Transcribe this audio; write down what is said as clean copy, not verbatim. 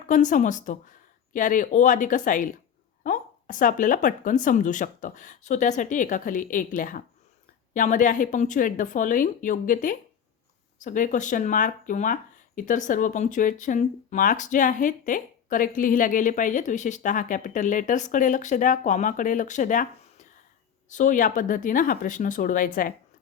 पटकन समजतो की अरे, ओ आधी कसा येईल, हो, असं आपल्याला पटकन समजू शकतं. सो त्यासाठी एकाखाली एक लिहा. यामध्ये आहे punctuate the following. योग्य ते सगळे क्वेश्चन मार्क किंवा इतर सर्व पंक्च्युएशन मार्क्स जे आहेत ते करेक्ट लिहिल्या गेले पाहिजेत. विशेषतः कॅपिटल लेटर्सकडे लक्ष द्या, कॉमाकडे लक्ष द्या. सो या पद्धतीनं हा प्रश्न सोडवायचा आहे.